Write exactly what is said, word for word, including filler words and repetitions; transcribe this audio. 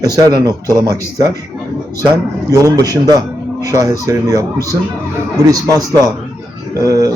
Eserle noktalamak ister. Sen yolun başında şaheserini yapmışsın. Bu resmi asla e,